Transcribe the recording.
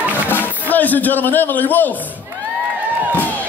Ladies and gentlemen, Emily Wolfe.